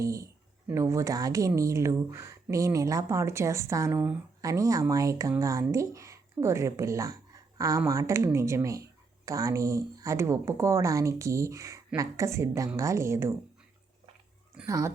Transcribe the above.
నువ్వు తాగే నీళ్ళు నేనెలా పాడు చేస్తాను అని అమాయకంగా అంది గొర్రెపిల్ల. ఆ మాటలు నిజమే, కానీ అది ఒప్పుకోవడానికి నక్క సిద్ధంగా లేదు. నా.